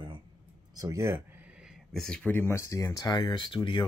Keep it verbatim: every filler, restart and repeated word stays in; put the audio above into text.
So yeah, this is pretty much the entire studio.